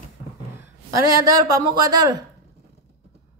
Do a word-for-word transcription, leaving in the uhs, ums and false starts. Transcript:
Pare adal, pamo ko adal.